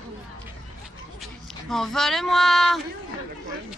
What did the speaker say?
Envole-moi.